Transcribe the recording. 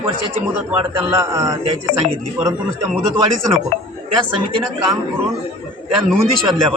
वर्षाची मुदतवाढ त्यांना द्यायची सांगितली, परंतु नुसत्या मुदतवाढीच नको, त्या समितीनं काम करून त्या नोंदी शोधल्या.